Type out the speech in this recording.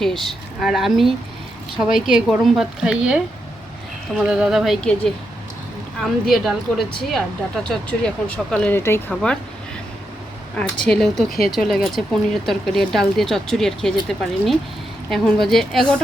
শেষ। আর আমি সবাইকে গরম ভাত খাইয়ে তোমাদের দাদাভাইকে যে আম দিয়ে ডাল করেছি আর ডাটা চচ্চড়ি, এখন সকালের এটাই খাবার। আর ছেলেও তো খেয়ে চলে গেছে পনিরের তরকারি আর ডাল দিয়ে চচ্চড়ি, আর খেয়ে যেতে পারিনি। এখন বাজে 11টা।